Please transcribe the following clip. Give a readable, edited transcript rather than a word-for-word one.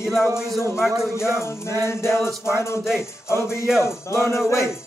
Elie Wiesel, Michael Young, Mandela's final day. OBO, blown away.